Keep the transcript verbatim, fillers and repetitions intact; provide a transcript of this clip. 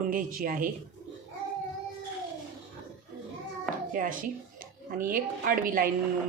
घ्यायची आहे हे अशी, आणि एक आडवी लाईन.